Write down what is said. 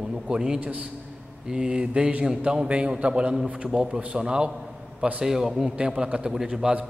No Corinthians e desde então venho trabalhando no futebol profissional. Passei algum tempo na categoria de base.